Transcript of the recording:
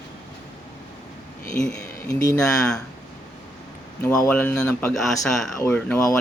Hindi na nawawalan na ng pag-asa or nawawalan.